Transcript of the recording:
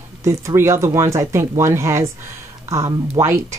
The three other ones, I think one has white.